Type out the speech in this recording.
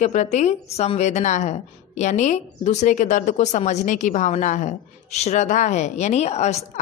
के प्रति संवेदना है, यानी दूसरे के दर्द को समझने की भावना है। श्रद्धा है, यानी।